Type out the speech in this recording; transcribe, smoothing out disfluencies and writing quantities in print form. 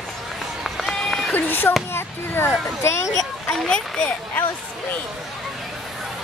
Could you show me after the thing? I missed it. That was sweet.